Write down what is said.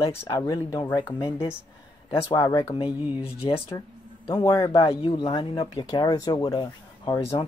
I really don't recommend this. That's why I recommend you use Jestr. Don't worry about you lining up your character with a horizontal.